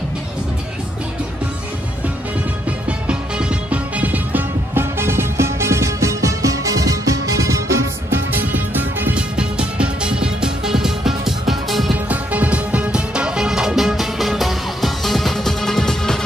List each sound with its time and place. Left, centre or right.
3.1 s music: centre; by 7.8 s right
8.1 s music: right
9.1 s music: centre
11.9 s music: right; by 16.2 s centre